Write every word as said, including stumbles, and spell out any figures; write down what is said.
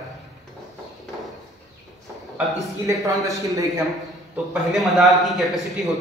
अब इसकी इलेक्ट्रॉन तश्कील देखें हम, तो पहले मदार की कैपेसिटी होती।